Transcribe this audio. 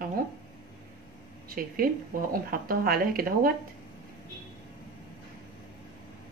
اهو شايفين، وهقوم حطاها عليها كده اهوت.